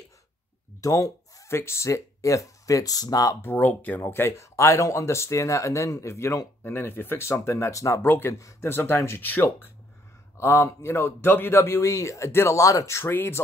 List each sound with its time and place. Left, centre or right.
0.7 s a sound: left
1.6 s speech: left
3.4 s speech: left
8.0 s speech: left
8.3 s speech: left
8.6 s speech: left